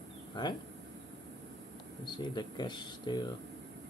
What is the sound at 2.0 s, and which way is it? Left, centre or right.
Speech, centre.